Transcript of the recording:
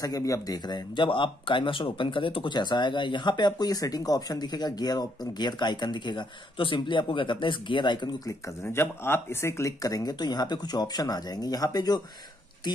कि अभी आप देख रहे हैं, जब आप काइनमास्टर ओपन करें तो कुछ ऐसा आएगा। यहाँ पे आपको ये सेटिंग का ऑप्शन दिखेगा, गियर का आइकन दिखेगा। तो सिंपली आपको क्या करना है, इस गियर आइकन को क्लिक कर देना है। जब आप इसे क्लिक करेंगे तो यहाँ पे कुछ ऑप्शन आ जाएंगे। यहाँ पे जो